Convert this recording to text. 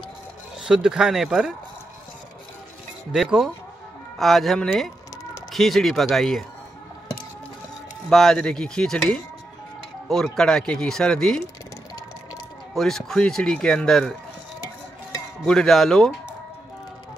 शुद्ध खाने पर। देखो आज हमने खिचड़ी पकाई है, बाजरे की खिचड़ी और कड़ाके की सर्दी, और इस खिचड़ी के अंदर गुड़ डालो।